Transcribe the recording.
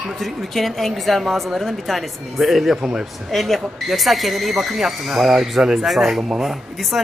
Ülkenin en güzel mağazalarının bir tanesindeyiz. Ve el yapımı hepsi. El yapım. Göksel, kendine iyi bakım yaptın ha. Bayağı güzel elbise aldın bana. Bir sonraki